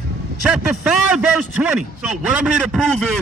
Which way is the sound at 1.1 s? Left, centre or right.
Centre.